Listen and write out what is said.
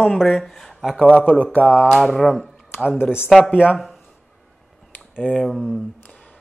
Nombre. Acá voy a colocar Andrés Tapia.